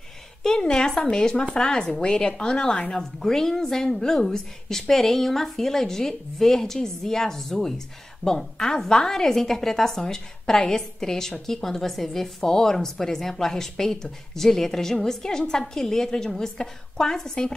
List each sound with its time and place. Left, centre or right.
0.4 s a woman's voice: centre